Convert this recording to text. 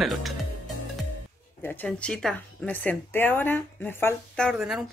El otro. Ya, chanchita, me senté ahora, me falta ordenar un